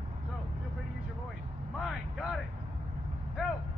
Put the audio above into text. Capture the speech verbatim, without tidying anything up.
So feel free to use your voice. Mine, got it. Help.